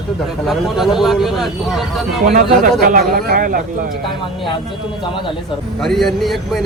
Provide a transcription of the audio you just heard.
धक्का लागला त्याला बोलवलं पाहिजे. कोणाचा धक्का लागला, काय लागला? तुमची काय मागणी आहे? आज जे तुम्ही जमा झाले सर? कारण यांनी एक महिना.